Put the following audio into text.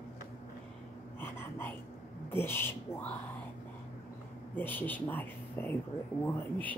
And I made this one. This is my favorite one.